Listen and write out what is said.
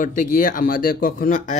করতে গিয়ে আমাদের কখনো।